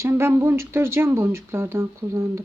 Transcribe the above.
Ben boncukları cam boncuklardan kullandım.